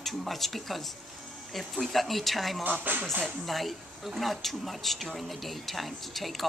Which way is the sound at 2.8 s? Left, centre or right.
Right.